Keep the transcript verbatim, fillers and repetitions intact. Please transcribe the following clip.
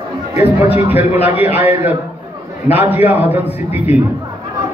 यसपछि खेलको लागि आयोजक नाजिया हसन सिद्दिकी।